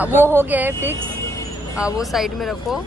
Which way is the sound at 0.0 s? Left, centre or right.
Centre.